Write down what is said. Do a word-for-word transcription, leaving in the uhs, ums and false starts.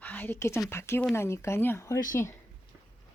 아, 이렇게 좀 바뀌고 나니까요, 훨씬.